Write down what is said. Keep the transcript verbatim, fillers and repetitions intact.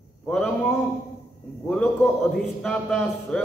ପରମ ଗୋଲୋକ ଅଧିଷ୍ଠାତା ସ୍ୱୟଂ।